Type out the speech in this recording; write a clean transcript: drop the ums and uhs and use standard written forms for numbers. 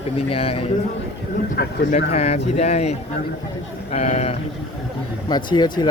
เป็นยังไง ขอบคุณนะคะที่ได้มาเที่ยวที่